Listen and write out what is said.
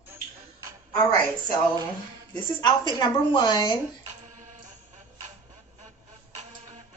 All right, so this is outfit number one.